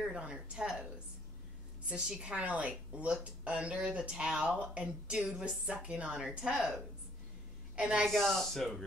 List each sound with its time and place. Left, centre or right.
0.0 s a woman's voice: centre
1.9 s a woman's voice: centre
7.7 s a woman's voice: centre
8.1 s speech: centre